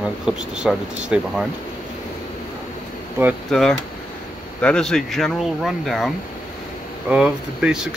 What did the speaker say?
The clips decided to stay behind. But that is a general rundown of the basic